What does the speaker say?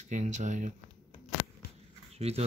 Joyi yo'q. Video.